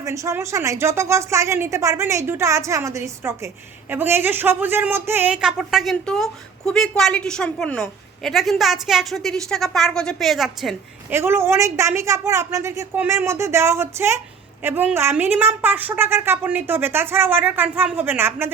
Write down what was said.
সমস্যা নাই, যত গজ লাগে নিতে পারবেন। এই দুটো আছে আমাদের স্টকে। এবং এই যে সবুজের মধ্যে এই কাপড়টা কিন্তু খুবই কোয়ালিটি সম্পন্ন, এটা কিন্তু আজকে 130 টাকা পার গজে পেয়ে যাচ্ছেন। এগুলো অনেক দামি কাপড়, আপনাদেরকে কমের মধ্যে দেওয়া হচ্ছে এবং মিনিমাম 500 টাকার কাপড় নিতে হবে, তাছাড়া অর্ডার কনফার্ম হবে না আপনাদের।